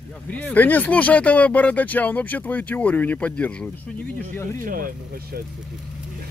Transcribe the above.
Ты не слушай этого бородача, он вообще твою теорию не поддерживает. Ты что, не видишь, я грею. Чаем угощаться тут.